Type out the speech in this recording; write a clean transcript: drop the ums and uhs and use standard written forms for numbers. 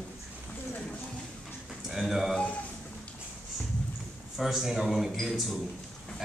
And first thing I want to get to.